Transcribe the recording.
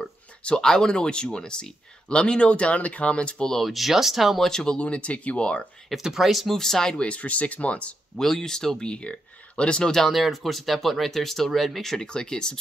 So I want to know what you want to see. Let me know down in the comments below just how much of a lunatic you are. If the price moves sideways for 6 months, will you still be here? Let us know down there. And of course, if that button right there is still red, make sure to click it.